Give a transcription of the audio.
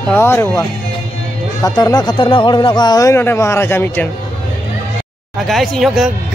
ᱟᱨᱮ ᱵᱟᱵᱟ, ᱠᱷᱟᱛᱟᱨᱱᱟᱠ ᱠᱷᱟᱛᱟᱨᱱᱟᱠ ᱦᱚᱲ ᱢᱮᱱᱟᱜ ᱠᱚᱣᱟ᱾ ᱳᱭ ᱱᱚᱰᱮ ᱢᱚᱦᱟᱨᱟᱡᱟ ᱢᱤᱫᱴᱮᱱ᱾ ᱟᱨ ᱜᱟᱭᱤᱥ, ᱤᱧ ᱦᱚᱸ।